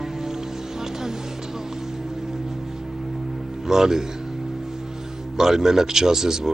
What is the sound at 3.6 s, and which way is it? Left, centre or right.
Speech, centre.